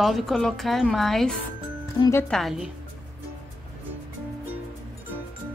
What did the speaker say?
Resolve colocar mais um detalhe.